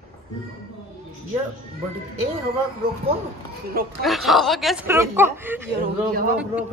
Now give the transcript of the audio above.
ये बड़ी ए हवा रोको। हवा कैसे रोको? रोक रोक रोक।